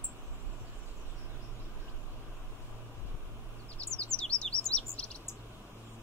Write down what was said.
(no speech)